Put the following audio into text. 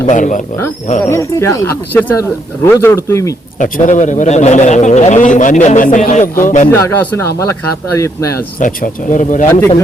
बर बर बर हा, हा. त्या अक्षरशः रोज ओढतोय मी. बरोबर आहे, बरोबर नाही, नाही, बरोबर. मान्य, मान्य. समजू शकतो. मान्य. जागा असून आम्हाला खाता येत नाही आज. अच्छा अच्छा. बरोबर आहे. आम्ही.